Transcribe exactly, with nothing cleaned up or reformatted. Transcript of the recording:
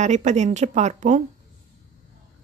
அரைப்பது என்று பார்ப்போம்.